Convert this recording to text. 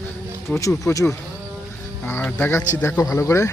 প্রচুর প্রচুর। আর দেখাচ্ছি, দেখো ভালো করে।